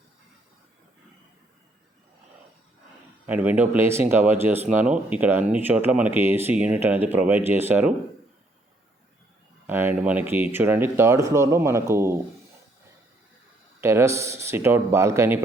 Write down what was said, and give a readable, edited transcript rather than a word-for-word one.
And window placing cover చేస్తున్నాను. ఇక్కడ అన్ని చోట్ల మనకి ఏసీ యూనిట్ అనేది ప్రొవైడ్ చేశారు. అండ్ మనకి చూడండి, థర్డ్ ఫ్లోర్లో మనకు terrace, sit-out, balcony.